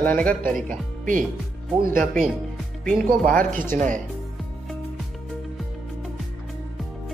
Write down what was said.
चलाने का तरीका। P, pull the pin, pin को बाहर खींचना है।